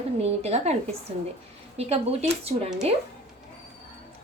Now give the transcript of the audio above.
నీట్గా కనిపిస్తుంది. ఇక బూటీస్ చూడండి.